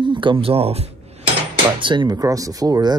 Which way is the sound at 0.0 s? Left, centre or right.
Centre.